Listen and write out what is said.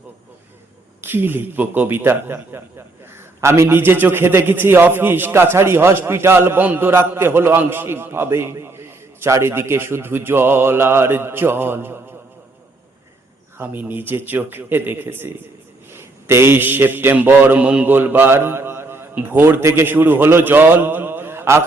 কি লিখবো কবিতা? আমি নিজে চোখে দেখেছি অফিস, কাছারি, হসপিটাল বন্ধ রাখতে হলো আংশিকভাবে। চারিদিকে শুধু জল আর জল। আমি নিজে চোখে দেখেছি। 23 সেপ্টেম্বর মঙ্গলবার ভোর থেকে শুরু হলো জল।